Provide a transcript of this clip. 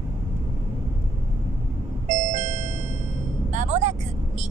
まもなく。